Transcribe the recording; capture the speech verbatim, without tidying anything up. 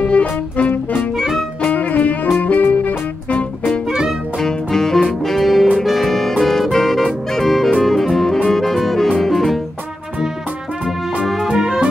(no speech)